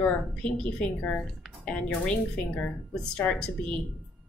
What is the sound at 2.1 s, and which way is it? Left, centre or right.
Speech, centre.